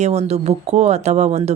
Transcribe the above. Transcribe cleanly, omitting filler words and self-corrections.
ಒಂದು ಬುಕ್ಕು ಅಥವಾ ಒಂದು.